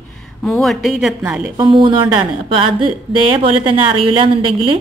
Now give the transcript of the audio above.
3 8 24. അപ്പോൾ 3 കൊണ്ടാണ്. അപ്പോൾ അത് ഇതേപോലെ തന്നെ അറിയില്ല എന്നുണ്ടെങ്കിൽ.